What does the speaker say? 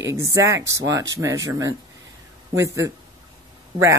Exact swatch measurement with the wrap.